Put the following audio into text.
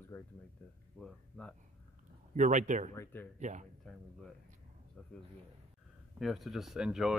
Great to make the, well, not You're right there. Right there. Yeah. Make the tournament, but so it feels good. You have to just enjoy.